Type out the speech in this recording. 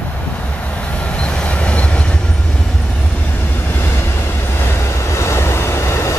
(no speech)